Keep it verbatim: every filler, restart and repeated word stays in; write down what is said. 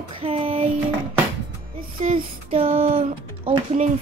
Okay, this is the opening.